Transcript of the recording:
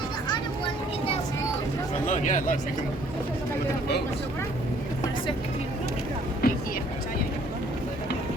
Look, yeah, look, you can look at the boats.